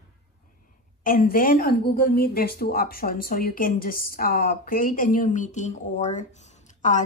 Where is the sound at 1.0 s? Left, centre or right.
Left.